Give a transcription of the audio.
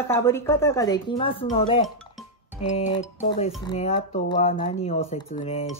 被り方ができますので、ですね、あとは何を説明